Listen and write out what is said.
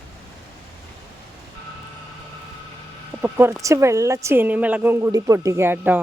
അപ്പോൾ കുറച്ച് വെള്ള ചീനിമുളകും കൂടി പൊട്ടിക്കാം കേട്ടോ.